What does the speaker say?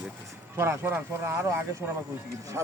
সরান সরান সরান, আরো আগে সরাবা কইছি কিন্তু।